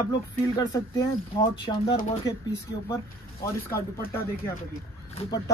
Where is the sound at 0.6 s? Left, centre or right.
Centre.